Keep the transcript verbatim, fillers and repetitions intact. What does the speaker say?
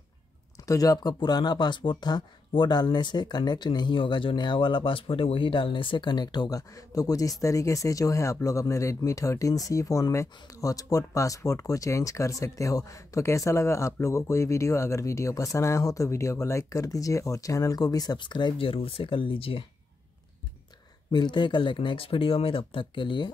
तो जो आपका पुराना पासवर्ड था वो डालने से कनेक्ट नहीं होगा, जो नया वाला पासवर्ड है वही डालने से कनेक्ट होगा। तो कुछ इस तरीके से जो है आप लोग अपने Redmi thirteen C phone में हॉटस्पॉट पासवर्ड को चेंज कर सकते हो। तो कैसा लगा आप लोगों को ये वीडियो? अगर वीडियो पसंद आया हो तो वीडियो को लाइक कर दीजिए और चैनल को भी सब्सक्राइब ज़रूर से कर लीजिए। मिलते हैं कल एक नेक्स्ट वीडियो में, तब तक के लिए।